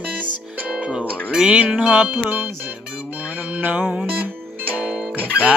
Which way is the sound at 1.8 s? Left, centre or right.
Right.